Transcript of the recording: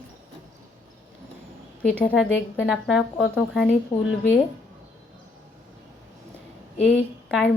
পিঠাটা দেখবেন আপনারা কতখানি ফুলবে। এই কার।